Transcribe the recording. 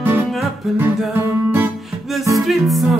Up and down the streets.